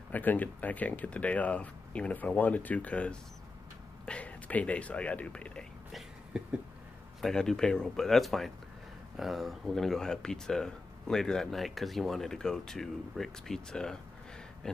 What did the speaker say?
I can't get the day off, even if I wanted to, because it's payday, so I gotta do payday. So I gotta do payroll, but that's fine. We're gonna go have pizza later that night because he wanted to go to Rick's Pizza. And